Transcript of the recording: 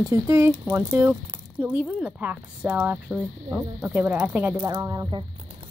2, 3, 1, 2. No, leave him in the pack cell, actually. Oh, okay, whatever. I think I did that wrong. I don't care.